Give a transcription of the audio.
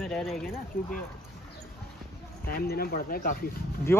रह रह गए ना, क्योंकि टाइम देना पड़ता है काफ़ी।